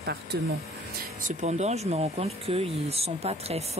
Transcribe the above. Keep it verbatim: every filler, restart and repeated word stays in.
Appartement. Cependant, je me rends compte qu'ils sont pas très forts.